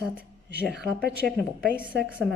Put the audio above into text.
Že chlapeček nebo pejsek se